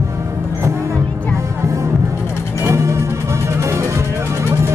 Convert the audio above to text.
(no speech)